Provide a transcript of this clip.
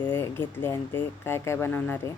घेतले आणि ते काय काय बनवणार आहे.